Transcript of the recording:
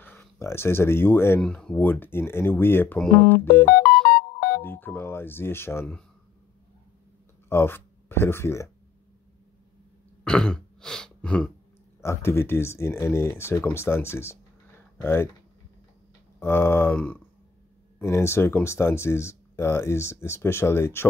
Right, so he said the UN would in any way promote the decriminalization of pedophilia activities in any circumstances, right? In any circumstances is especially.